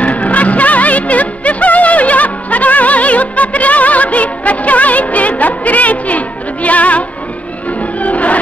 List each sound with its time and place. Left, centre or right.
0.0 s music: left